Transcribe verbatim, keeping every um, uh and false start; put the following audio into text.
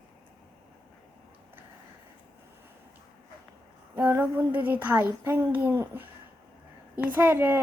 여러분들이 다 이 펭귄, 이 새를.